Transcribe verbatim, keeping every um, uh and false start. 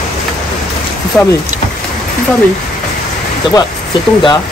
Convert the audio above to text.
Fifamé, Fifamé. C'est quoi? C'est ton gars?